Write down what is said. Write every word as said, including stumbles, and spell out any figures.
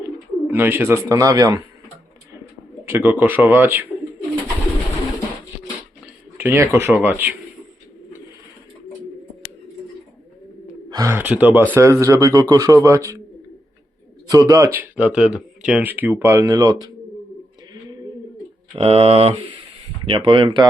No i się zastanawiam, czy go koszować, czy nie koszować. Czy to ma sens, żeby go koszować? Co dać na ten ciężki, upalny lot? Eee, ja powiem tak.